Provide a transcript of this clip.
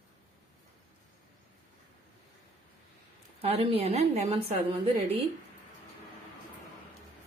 அருமையான லெமன் சாதம் வந்து ரெடி.